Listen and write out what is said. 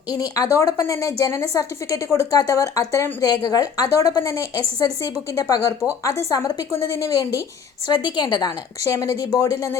ഇനി അതോടൊപ്പം തന്നെ ജനന സർട്ടിഫിക്കറ്റ് കൊടുക്കാത്തവർ അത്തരം രേഖകൾ, അതോടൊപ്പം തന്നെ SSLC ബുക്കിന്റെ പകർപ്പോ അത് സമർപ്പിക്കുന്നതിന് വേണ്ടി ശ്രദ്ധിക്കേണ്ടതാണ്. ക്ഷേമനിധി ബോർഡിൽ നിന്ന്.